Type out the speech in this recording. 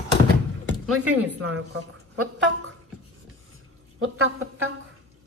Ну, я не знаю как. Вот так. Вот так, вот так.